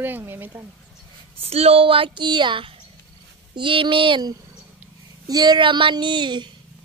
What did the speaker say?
เรื่องเมียไม่ตัน สโลวาเกีย เยเมน เยอรมนี